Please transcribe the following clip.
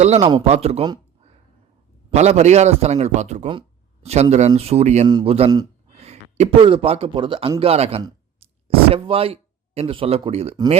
நாம் பார்த்துருக்கோம், பல பரிகார ஸ்தலங்கள் பார்த்துருக்கோம். சந்திரன், சூரியன், புதன். இப்பொழுது பார்க்க போகிறது அங்காரகன், செவ்வாய் என்று சொல்லக்கூடியது.